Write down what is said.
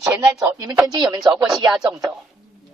前在走，你们曾经有没有走过西亚纵走？